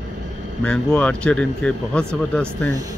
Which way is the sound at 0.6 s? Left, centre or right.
Centre.